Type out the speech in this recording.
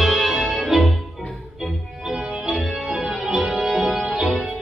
(no speech)